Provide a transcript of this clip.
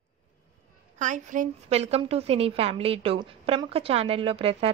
Hi friends, welcome to Cine Family 2. ప్రముఖ ఛానల్లో ప్రసారం.